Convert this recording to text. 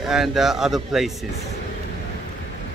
And other places.